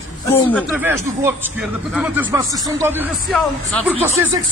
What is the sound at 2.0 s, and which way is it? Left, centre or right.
Speech, centre.